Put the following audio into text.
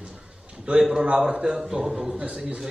Kdo je pro návrh tohoto usnesení, zvedněte.